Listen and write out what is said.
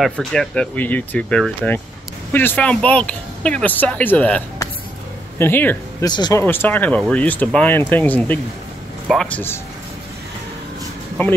I forget that we YouTube everything. We just found bulk. Look at the size of that. And here, this is what I was talking about. We're used to buying things in big boxes. How many